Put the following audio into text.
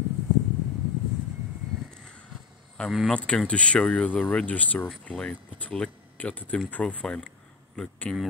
I'm not going to show you the register plate, but look at it in profile, looking